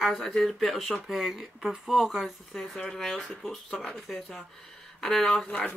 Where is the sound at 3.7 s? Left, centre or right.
Centre.